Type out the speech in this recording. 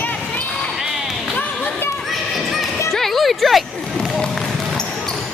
Drake, look at Drake!